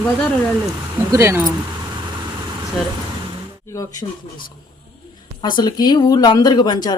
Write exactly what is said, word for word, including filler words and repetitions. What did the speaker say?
బజారు వెళ్ళలేదు. ముగ్గురేనా? సరే, ఇక అక్షంతలు తీసుకో. అసలుకి ఊళ్ళో అందరికి పంచారు.